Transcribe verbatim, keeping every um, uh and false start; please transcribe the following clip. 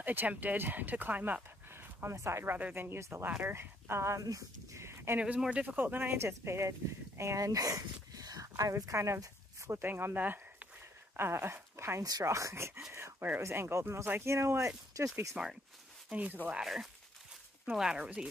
Attempted to climb up on the side rather than use the ladder. Um, and it was more difficult than I anticipated. And I was kind of slipping on the uh, pine straw where it was angled, and I was like, you know what, just be smart and use the ladder. The ladder was easy.